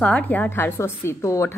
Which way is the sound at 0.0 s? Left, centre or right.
Centre.